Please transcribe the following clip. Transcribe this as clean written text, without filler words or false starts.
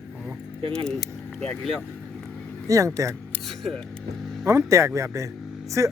อ๋อ เครื่องนั้นแตกอีกแล้ว อิหยังแตก อ๋อมันแตกแบบใดซื้อ